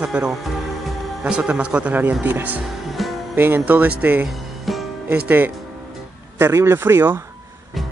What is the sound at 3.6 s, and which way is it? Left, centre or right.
Speech, right.